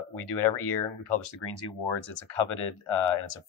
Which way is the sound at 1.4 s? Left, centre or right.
Left.